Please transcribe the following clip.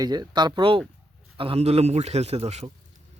এই যে তারপরেও আলহামদুলিল্লাহ মুকুল ঠেলছে দর্শক।